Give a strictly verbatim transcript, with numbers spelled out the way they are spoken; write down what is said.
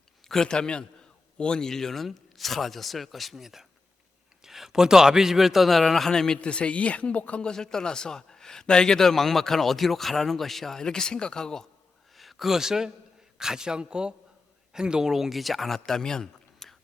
그렇다면 온 인류는 사라졌을 것입니다. 본토 아비 집을 떠나라는 하나님의 뜻에 이 행복한 것을 떠나서 나에게 더 막막한 어디로 가라는 것이야 이렇게 생각하고 그것을 가지 않고 행동으로 옮기지 않았다면.